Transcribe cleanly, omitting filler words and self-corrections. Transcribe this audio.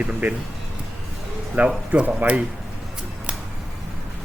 ติดบน bench แล้วจั่วสองใบ